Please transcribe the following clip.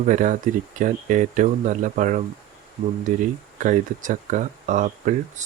വരാതിരിക്കാൻ ഏറ്റവും നല്ല പഴം? മുന്തിരി, കൈതച്ചക്ക, ആപ്പിൾ.